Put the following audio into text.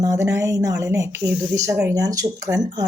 നാഥനായ ഈ നാളിനെ കേതുദിശ കഴിഞ്ഞാൽ ശുക്രൻ.